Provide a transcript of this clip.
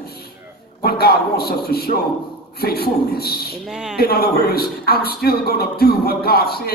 But God wants us to show faithfulness. Amen. In other words, I'm still going to do what God said.